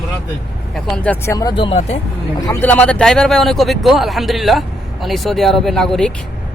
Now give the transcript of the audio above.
এখন যাচ্ছি আমরা জমরাতে। আলহামদুলিল্লাহ আমাদের ড্রাইভার ভাই অনেক অভিজ্ঞ, আলহামদুলিল্লাহ, উনি সৌদি আরবের নাগরিক।